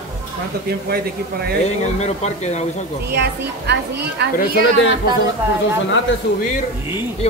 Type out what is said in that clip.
¿Cuánto tiempo hay de aquí para allá? En el mero parque de Nahuizalco. Sí, así, así, así. Pero eso es de por Sonsonate subir y